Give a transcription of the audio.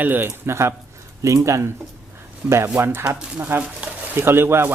เลยนะครับ ลิงก์กัน แบบ one touch นะครับ ที่เขาเรียกว่า